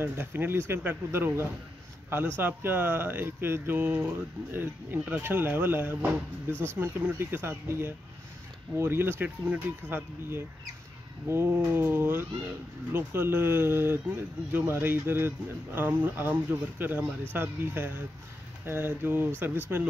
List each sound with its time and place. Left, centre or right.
0.0 s speech: right